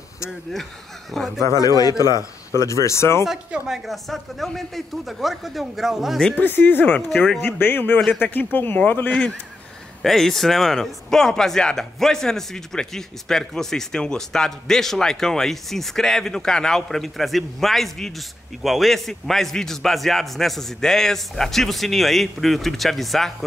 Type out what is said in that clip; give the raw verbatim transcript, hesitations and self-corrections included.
Perdeu. Vai, valeu aí pela, pela diversão. Sabe o que é o mais engraçado? Quando eu aumentei tudo, agora que eu dei um grau lá... Nem precisa, mano, porque eu ergui bem o meu ali, até que limpou o módulo e... É isso, né, mano? Bom, rapaziada, vou encerrando esse vídeo por aqui. Espero que vocês tenham gostado. Deixa o likeão aí, se inscreve no canal pra me trazer mais vídeos igual esse, mais vídeos baseados nessas ideias. Ativa o sininho aí pro YouTube te avisar.